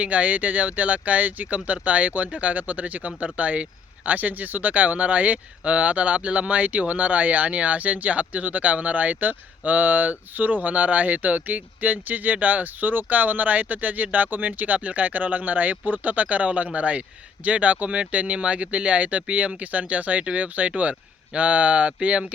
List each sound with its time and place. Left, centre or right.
0.0 s speech: right